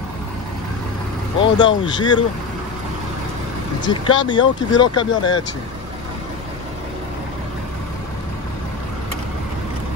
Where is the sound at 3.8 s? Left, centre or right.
Centre.